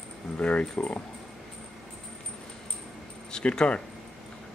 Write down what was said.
Very cool. It's a good card.